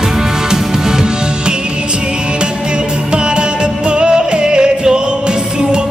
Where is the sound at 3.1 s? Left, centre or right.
Right.